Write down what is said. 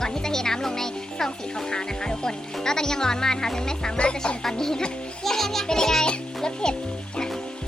ก่อนที่จะเทน้ำลงในซองสีขาวๆนะคะ ทุกคน แล้วตอนนี้ยังร้อนมากนะคะจึงไม่สามารถจะชิมตอนนี้นะ เป็นยังไงรสเผ็ดนะ